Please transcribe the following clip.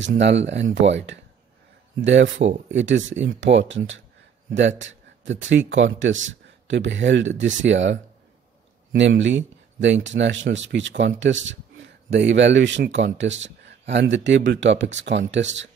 Null and void. Therefore, it is important that the three contests to be held this year, namely the International Speech Contest, the Evaluation Contest, and the Table Topics Contest,